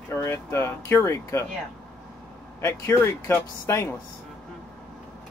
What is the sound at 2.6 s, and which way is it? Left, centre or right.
Speech, left.